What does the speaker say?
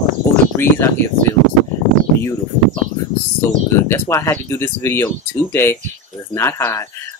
Oh, the breeze out here feels beautiful. Oh, it feels so good. That's why I had to do this video today, because it's not hot.